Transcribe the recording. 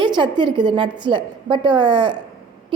சத்து இருக்குது நட்ஸில். பட்.